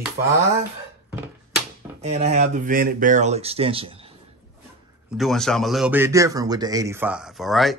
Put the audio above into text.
5, and I have the vented barrel extension. I'm doing something a little bit different with the 85, all right?